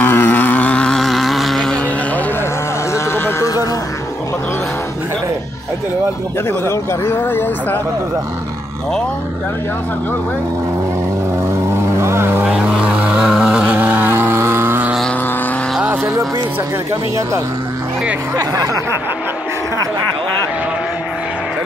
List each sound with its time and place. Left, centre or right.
0.0 s vehicle: left; by 1.8 s centre
2.9 s a sound: left
6.6 s speech: left
11.7 s vehicle: right
12.4 s vehicle: centre
13.7 s a sound: right
15.8 s vehicle: right
18.3 s speech: right